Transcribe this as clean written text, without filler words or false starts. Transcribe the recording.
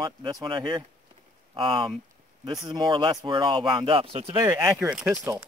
This one right here. This is more or less where it all wound up. So it's a very accurate pistol.